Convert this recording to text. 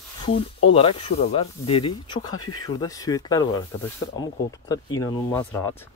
Full olarak şuralar deri. Çok hafif şurada süetler var arkadaşlar ama koltuklar inanılmaz rahat.